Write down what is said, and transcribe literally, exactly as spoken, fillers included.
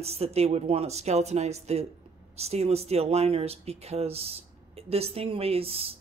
That they would want to skeletonize the stainless steel liners because this thing weighs